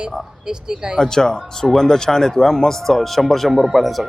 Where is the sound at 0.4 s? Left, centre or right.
Right.